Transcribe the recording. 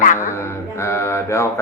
เดี๋ยว